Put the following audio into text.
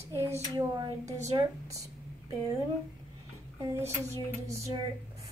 Is your dessert spoon, and this is your dessert.